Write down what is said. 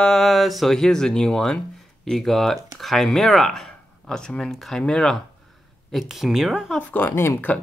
So here's a new one. We got Chimera. Ultraman Chimera. Chimera? I forgot name.